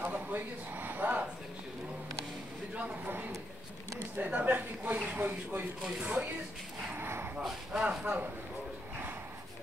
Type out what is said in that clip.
هذا كويس؟ لا، بيجي واحد حبيبي. ده بيحكي كويس كويس كويس كويس كويس. خلص.